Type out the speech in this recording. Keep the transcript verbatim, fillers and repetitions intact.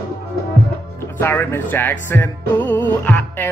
Sorry, Miss Jackson. Ooh, I